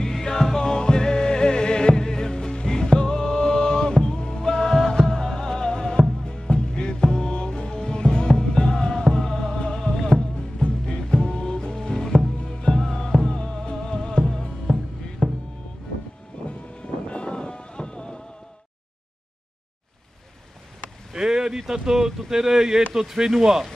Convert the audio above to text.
E ani tātou tō te rei e tō te fenua.